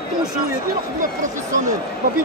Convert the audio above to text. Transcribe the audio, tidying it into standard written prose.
شوية، ديروا خدمة professionnelle. ما بين.